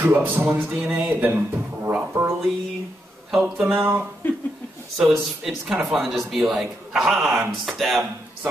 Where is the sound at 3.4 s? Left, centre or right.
Right.